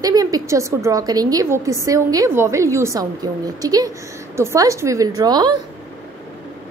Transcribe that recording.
जितने भी हम पिक्चर्स को ड्रॉ करेंगे वो किससे होंगे? Vowel you sound के होंगे, ठीक है। तो first we will draw.